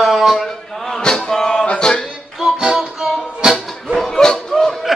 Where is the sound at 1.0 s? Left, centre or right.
Centre.